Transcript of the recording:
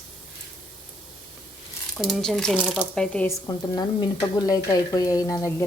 కొంచెం శనగపప్పు అయితే వేసుకుంటున్నాను. మినపగుళ్ళు అయితే అయిపోయాయి నా దగ్గర.